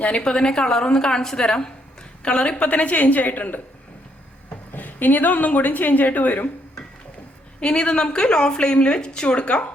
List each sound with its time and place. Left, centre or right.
0.0 s a woman's voice: left
7.6 s speech: left